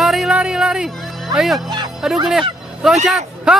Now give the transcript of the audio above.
Lari, lari, lari. Ayo, aduh geli. Loncat.